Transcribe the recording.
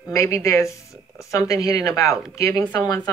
Maybe there's something hidden about giving someone something.